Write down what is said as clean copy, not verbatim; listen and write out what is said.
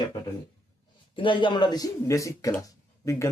চ্যাপ্টারটা নিয়ে। কিন্তু আজকে আমরা দিছি বেসিক ক্লাস বিজ্ঞান।